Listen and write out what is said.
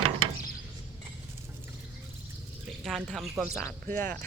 เป็นการทำความสะอาดเพื่อ